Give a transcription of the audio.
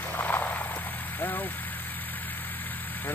Help.